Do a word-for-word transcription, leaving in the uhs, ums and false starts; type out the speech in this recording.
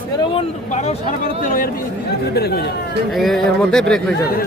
তেরো মন, বারো, সাড়ে বারো, তেরো এর ভিতরে বেড়ে হয়ে যাবে। এ- এর মধ্যে ব্রেক হয়ে যাবে।